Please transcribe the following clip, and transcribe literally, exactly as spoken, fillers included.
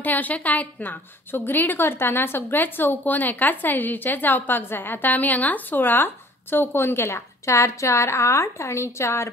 अशें कांयच ना. सो ग्रीड करतना सगळे चौकोन एकाच सायजीचे जावपाक जाय. आतां आमी हांगा सोळा चौकोन केल्या, चार चार आठ आनी चार.